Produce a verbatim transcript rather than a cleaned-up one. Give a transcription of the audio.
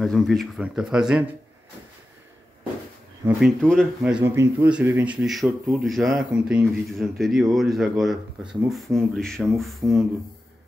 Mais um vídeo que o Frank tá fazendo. Uma pintura, mais uma pintura. Você vê que a gente lixou tudo já, como tem em vídeos anteriores. Agora passamos o fundo, lixamos o fundo.